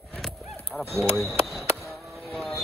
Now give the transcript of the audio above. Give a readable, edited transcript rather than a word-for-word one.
Atta boy.